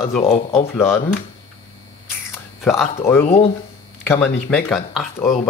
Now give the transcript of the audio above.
Also auch aufladen. Für 8 Euro kann man nicht meckern. 8 Euro.